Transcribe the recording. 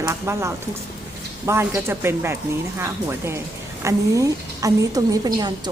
ลักษณ์บ้านเราทุก บ้านก็จะเป็นแบบนี้นะคะ หัวแดง อันนี้ตรงนี้เป็นงานจบ